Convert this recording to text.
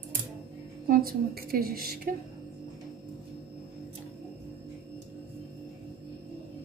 هانتوما كي كيجي الشكل.